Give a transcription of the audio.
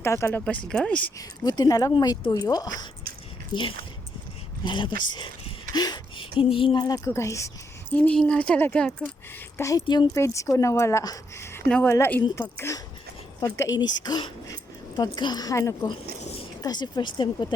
Kakalabas, guys. Buti na lang may tuyo. Yan. Lalabas. Hinihingal ako, guys. Hinihingal talaga ako. Kahit yung page ko nawala. Nawala yung pagkainis ko. Pagka ano ko. Kasi first time ko.